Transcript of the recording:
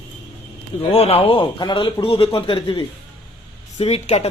ಇದು ನಾವು ಕನ್ನಡದಲ್ಲಿ ಪುಡುಗು ಬೆಕ್ಕು ಅಂತ ಕರಿತೀವಿ, ಸಿವೆಟ್ ಕ್ಯಾಟ್.